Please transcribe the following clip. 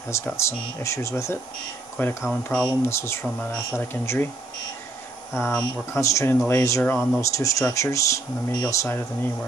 Has got some issues with it. Quite a common problem. This was from an athletic injury. We're concentrating the laser on those two structures on the medial side of the knee where